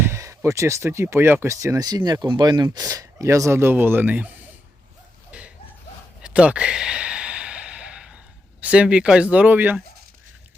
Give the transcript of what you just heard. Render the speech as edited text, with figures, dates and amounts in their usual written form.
По чистоті, по якості насіння комбайном я задоволений. Так. Всім віка й здоров'я.